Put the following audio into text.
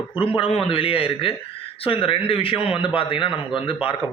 குறும்படமும் வந்து வெளியாயிருக்கு. ஸோ இந்த ரெண்டு விஷயமும் வந்து பார்த்தீங்கன்னா நமக்கு வந்து பார்க்க.